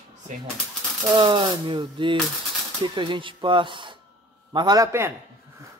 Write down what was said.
Sem ronco. Ai, meu Deus. O que que a gente passa? Mas vale a pena.